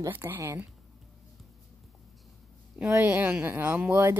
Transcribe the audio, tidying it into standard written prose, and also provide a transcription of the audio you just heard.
بفتحين.